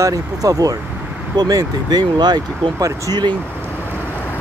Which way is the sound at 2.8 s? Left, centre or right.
Right.